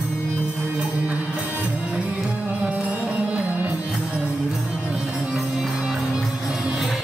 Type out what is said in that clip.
Sai Ram.